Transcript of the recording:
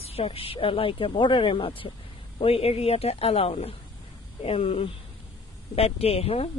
Like বর্ডারের মাঝে, ওই এরিয়াটা অ্যালাউ না। ব্যাড ডে, হ্যাঁ।